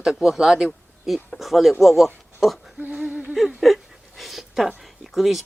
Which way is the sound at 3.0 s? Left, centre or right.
Right.